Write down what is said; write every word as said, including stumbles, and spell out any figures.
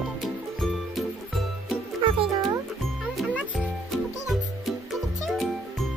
Okay, go. I'm, I'm not. Okay, that's take it two.